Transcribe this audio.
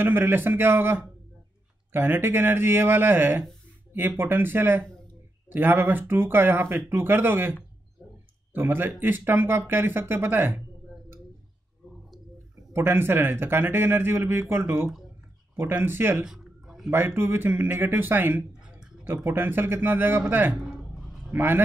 में रिलेशन क्या होगा? काइनेटिक एनर्जी ये वाला है, ये पोटेंशियल है, तो यहाँ पे बस टू का यहाँ पे टू कर दोगे तो मतलब इस टर्म को आप क्या लिख सकते हो पता है? Potential energy. तो kinetic energy will be equal to potential by two with negative sign. तो पोटेंशियल कितना जाएगा पता है? माइनस।